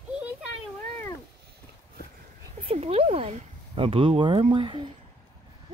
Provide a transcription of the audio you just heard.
He's a worm. It's a blue one. A blue worm? Where?